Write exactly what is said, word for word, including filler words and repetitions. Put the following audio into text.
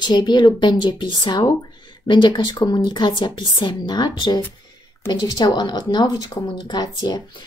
Ciebie lub będzie pisał, będzie jakaś komunikacja pisemna, czy będzie chciał on odnowić komunikację.